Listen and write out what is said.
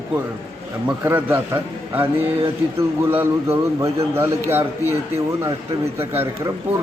मखरात जातात आणि तिथून गुलाल उधळून भजन झालं की आरती येते होऊन अष्टमीचा कार्यक्रम पूर्ण.